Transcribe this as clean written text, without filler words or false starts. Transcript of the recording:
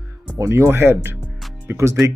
on your head, because they